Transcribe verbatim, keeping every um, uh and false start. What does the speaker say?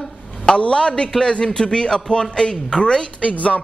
Allah declares him to be upon a great example.